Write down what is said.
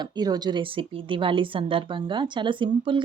ఈరోజు రెసిపీ దివాళీ సందర్భంగా చాలా సింపుల్గా.